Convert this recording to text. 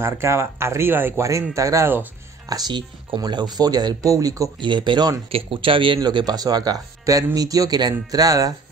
Marcaba arriba de 40 grados, así como la euforia del público y de Perón, que escuchá bien lo que pasó acá. Permitió que la entrada